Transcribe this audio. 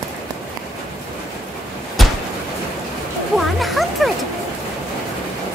100.